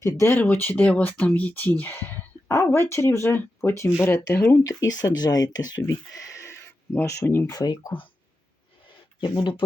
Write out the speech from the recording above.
Під дерево чи де у вас там є тінь. А ввечері вже потім берете ґрунт і саджаєте собі вашу німфейку. Я буду.